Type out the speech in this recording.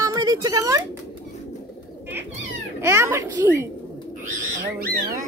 কামড়ে দিচ্ছে কেমন? এ আবার কি?